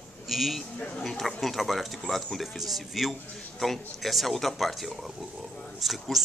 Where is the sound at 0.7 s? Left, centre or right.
Left.